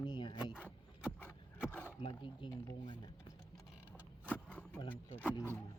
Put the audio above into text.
Niya ay magiging bunga na. Walang problema.